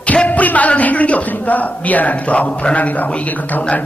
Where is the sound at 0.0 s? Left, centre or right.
Left.